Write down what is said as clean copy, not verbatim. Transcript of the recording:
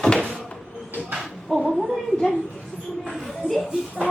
Oh, wag mo na yun dyan. Hindi, dito.